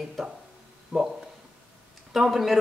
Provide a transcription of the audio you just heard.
E tal. Bom, então o primeiro